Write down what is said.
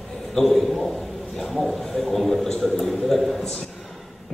Dobbiamo andare contro questa delibera, grazie.